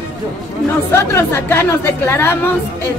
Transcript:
Nosotros acá nos declaramos en